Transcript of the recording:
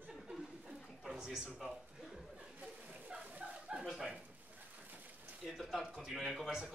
Com paralisia cerebral. Mas bem, entretanto, continuei a conversa com